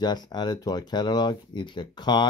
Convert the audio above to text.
Just added to our catalog. It's a Kai.